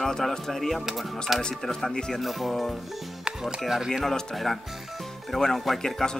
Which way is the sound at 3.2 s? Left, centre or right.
Centre.